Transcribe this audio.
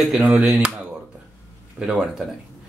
Que no lo lee ni Magorta. Pero bueno, están ahí.